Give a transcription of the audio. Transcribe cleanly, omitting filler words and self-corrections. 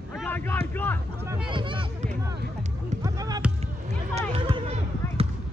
I got.